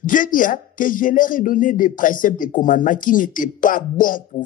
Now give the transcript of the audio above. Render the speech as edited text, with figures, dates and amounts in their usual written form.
Dieu dit, hein, que je leur ai donné des préceptes, des commandements qui n'étaient pas bons pour.